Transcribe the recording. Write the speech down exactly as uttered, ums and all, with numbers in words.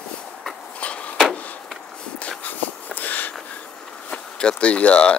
Got the uh,